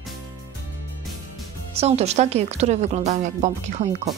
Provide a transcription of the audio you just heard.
Są też takie, które wyglądają jak bombki choinkowe.